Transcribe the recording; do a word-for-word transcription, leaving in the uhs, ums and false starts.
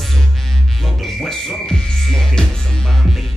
Blow the whistle, smoking on some Bombay.